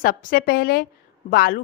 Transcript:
सबसे पहले बालू।